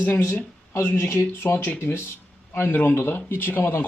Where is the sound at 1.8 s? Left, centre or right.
Left.